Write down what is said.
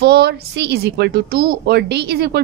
4, C is equal to 2 और D is equal